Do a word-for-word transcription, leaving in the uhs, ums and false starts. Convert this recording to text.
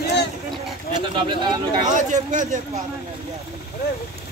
చెప్పా చెప్పా.